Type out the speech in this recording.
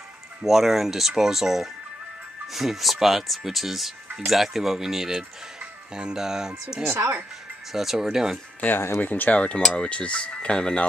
Water and disposal spots, which is exactly what we needed. And so we can shower. So that's what we're doing. Yeah, and we can shower tomorrow, which is kind of a novelty.